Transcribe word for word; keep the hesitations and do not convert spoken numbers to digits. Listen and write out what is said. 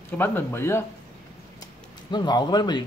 Cái bánh mì Mỹ á, nó ngộ cái bánh mì.